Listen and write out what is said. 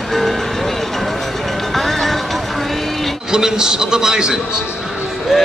Compliments of the Bisons.